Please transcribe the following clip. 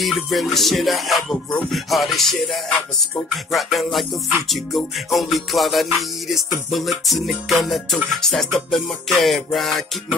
The realest shit I ever wrote, hardest shit I ever spoke. Rapping like a future goat. Only cloud I need is the bullets in the gun I tote. Stashed up in my cab ride, keep my